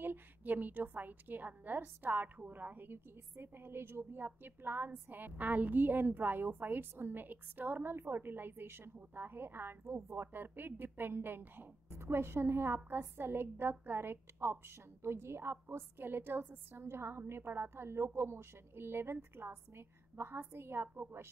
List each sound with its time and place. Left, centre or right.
0.0 s a woman's voice: right